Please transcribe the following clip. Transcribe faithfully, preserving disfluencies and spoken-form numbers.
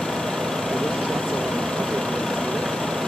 Wissenschaftssavanne.